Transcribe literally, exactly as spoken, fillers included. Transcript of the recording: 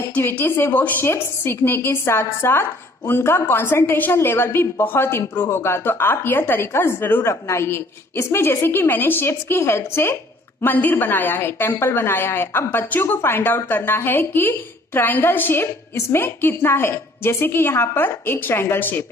Activity से वो shapes सीखने के साथ साथ उनका कंसंट्रेशन लेवल भी बहुत इंप्रूव होगा। तो आप यह तरीका जरूर अपनाइए। इसमें जैसे कि मैंने शेप्स की हेल्प से मंदिर बनाया है, टेम्पल बनाया है। अब बच्चों को फाइंड आउट करना है कि ट्रायंगल शेप इसमें कितना है। जैसे कि यहाँ पर एक ट्रायंगल शेप।